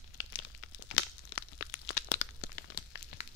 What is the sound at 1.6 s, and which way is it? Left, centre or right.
Crunch, left.